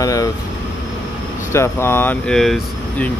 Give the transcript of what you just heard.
Of stuff on is you can